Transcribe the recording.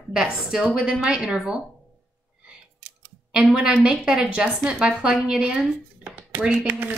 That's still within my interval. And when I make that adjustment by plugging it in, where do you think I'm going